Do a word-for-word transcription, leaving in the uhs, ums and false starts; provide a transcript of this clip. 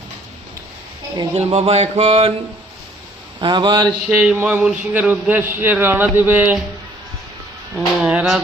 Angel বাবা এখন আবার সেই ময়মনসিংহের উদ্দেশ্যে রওনা দিবে। হ্যাঁ, রাত।